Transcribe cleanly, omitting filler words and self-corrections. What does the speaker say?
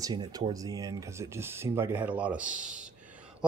It towards the end because it just seemed like it had a lot of